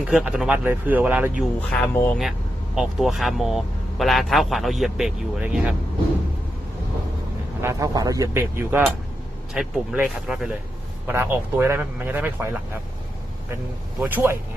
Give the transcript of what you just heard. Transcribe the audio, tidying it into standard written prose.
เครื่องอัตโนมัติเลยเผื่อเวลาเราอยู่คามอเงี้ยออกตัวคามอ เวลาเท้าขวาเราเหยียบเบรกอยู่อะไรเงี้ยครับ เวลาเท้าขวาเราเหยียบเบรกอยู่ก็ ใช้ปุ่มเลขอัตโนมัติไปเลย เวลาออกตัวได้มันจะได้ไม่ถอยหลังครับ เป็นตัวช่วย